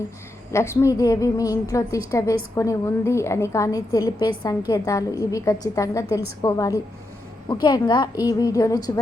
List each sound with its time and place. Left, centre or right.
0.5 s a woman's voice: centre